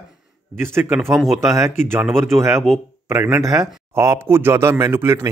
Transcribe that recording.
जिससे कंफर्म होता है कि जानवर जो है वो प्रेग्नेंट है। आपको ज़्यादा मैनिपुलेट नहीं।